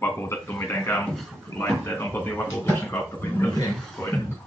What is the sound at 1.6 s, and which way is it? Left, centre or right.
Speech, left.